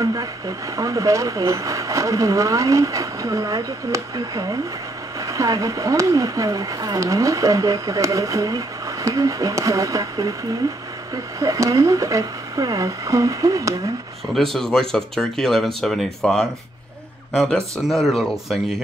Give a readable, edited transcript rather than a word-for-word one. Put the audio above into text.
Conducted on the basis of the right to legitimate defense, target only terrorist elements and their capabilities used in terrorist activities. The statement expressed confusion. So this is Voice of Turkey, 11785. Now that's another little thing you hear.